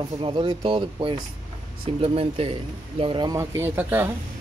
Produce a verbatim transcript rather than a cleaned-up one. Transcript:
Transformador y todo, pues simplemente lo agregamos aquí en esta caja.